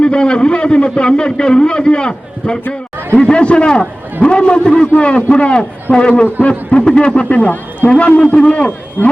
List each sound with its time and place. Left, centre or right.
0.0 s a man's voice: left